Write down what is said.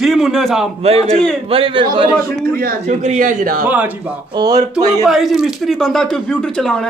جی منے صاحب۔ بڑی مہربانی۔ شکریہ جی۔ شکریہ جناب۔ واہ جی واہ۔ اور تو بھائی جی مستری بندہ کمپیوٹر چلانا۔